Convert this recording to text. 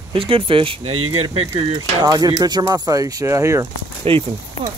He's a good fish. Now you get a picture of yourself? I'll get a picture of my face. Yeah, here. Ethan.